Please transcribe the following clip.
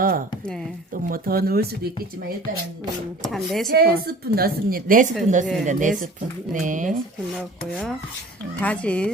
네. 또 뭐 더 넣을 수도 있겠지만 일단은 한 4스푼. 3스푼 넣습니다. 4스푼 넣습니다. 4스푼. 네. 4스푼 넣었고요. 다진.